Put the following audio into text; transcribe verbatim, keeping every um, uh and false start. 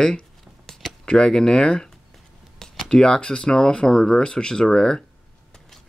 Dragonair, Deoxys normal form reverse, which is a rare.